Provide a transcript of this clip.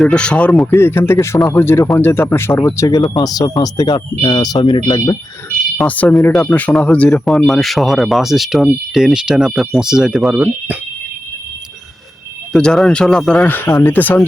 এটা শহরমুখী, এখান থেকে সোনাপুর 0 পয়েন্ট যেতে আপনার সর্বোচ্চ গেলে 5 থেকে 6 মিনিট লাগবে। 5-6 মিনিটে আপনার সোনাপুর 0 পয়েন্ট মানে শহরে bus stand, train স্ট্যান্ডে আপনি পৌঁছে যাইতে পারবেন। তো যারা ইনশাল্লাহ আপনারা নিতে চান।